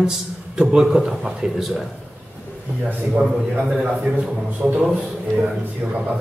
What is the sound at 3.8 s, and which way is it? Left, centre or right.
Speech, right.